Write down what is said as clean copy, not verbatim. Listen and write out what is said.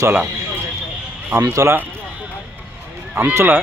Amtala Amtala.